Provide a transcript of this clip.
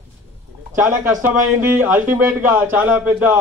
చాలా కష్టమైంది. అల్టిమేట్ గా చాలా పెద్ద.